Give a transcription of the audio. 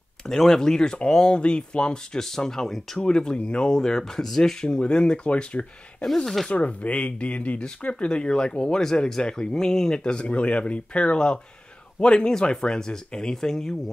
They don't have leaders. All the flumphs just somehow intuitively know their position within the cloister. And this is a sort of vague D&D descriptor that you're like, well, what does that exactly mean? It doesn't really have any parallel. What it means, my friends, is anything you